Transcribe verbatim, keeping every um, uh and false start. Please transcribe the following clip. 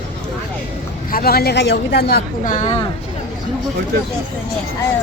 가방을 내가 여기다 놨구나. 그리고 찾아댔더니 아유.